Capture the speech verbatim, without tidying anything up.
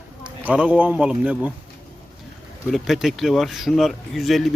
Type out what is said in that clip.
Karakovan balım ne bu? Böyle petekli var. Şunlar yüz elli.